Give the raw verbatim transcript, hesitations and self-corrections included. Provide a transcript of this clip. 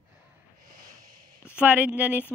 Fire engine.